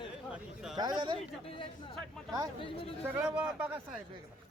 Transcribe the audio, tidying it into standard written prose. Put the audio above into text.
काय झालं? काय सगळं बघा साहेब एकदा.